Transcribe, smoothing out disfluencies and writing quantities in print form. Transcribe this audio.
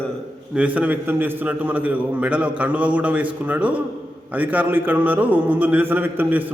నిరసన వ్యక్తం చేస్తున్నట్టు మనకి మెడలో కండువ కూడా వేసుకున్నాడు. అధికారులు ఇక్కడ ఉన్నారు, ముందు నిరసన వ్యక్తం చేస్తున్నారు.